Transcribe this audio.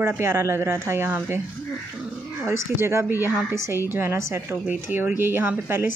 बड़ा प्यारा लग रहा था यहाँ पे, और इसकी जगह भी यहाँ पे सही जो है ना सेट हो गई थी। और ये यहाँ पे पहले।